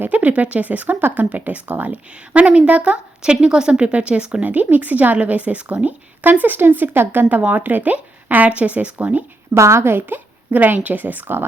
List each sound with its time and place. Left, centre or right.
0.0 s a woman's voice: right
9.6 s a woman's voice: right